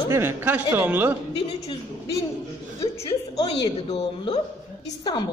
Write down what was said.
Değil mi? Kaç doğumlu? 1317 doğumlu, İstanbul.